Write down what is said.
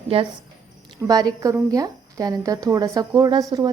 Gas बारीक करून घ्या. त्यानंतर थोडासा कोरडा सुरुवात.